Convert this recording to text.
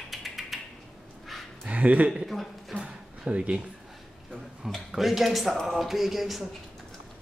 Come on, come on. The gangster. Be a gangster. Oh, be a gangster.